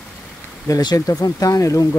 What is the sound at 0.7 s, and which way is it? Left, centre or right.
Speech, left.